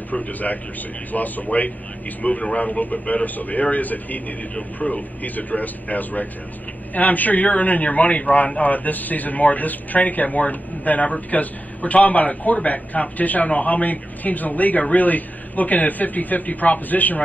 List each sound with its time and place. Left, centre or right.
0.1 s a man's voice: left
2.5 s a man's voice: left
2.8 s a man's voice: left